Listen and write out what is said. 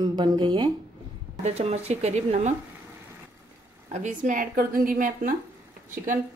बन गई है। आधा चम्मच के करीब नमक। अभी इसमें ऐड कर दूंगी मैं अपना चिकन।